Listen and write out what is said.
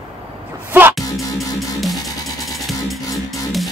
You fuck!